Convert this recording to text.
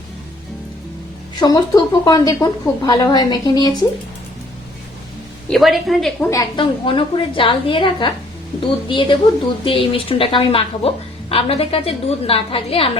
সমস্ত উপকরণ দেখুন খুব ভালোভাবে মেখে নিয়েছি। এবার এখানে দেখুন একদম ঘন করে জাল দিয়ে রাখা দুধ দিয়ে দেবো। দুধ দিয়ে এই মিশ্রণটাকে আমি মাখাবো। আপনাদের কাছে দুধ না থাকলে আপনারা